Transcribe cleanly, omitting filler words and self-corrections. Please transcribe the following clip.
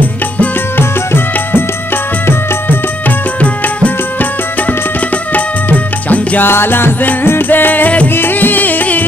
جنجالاں زندگی۔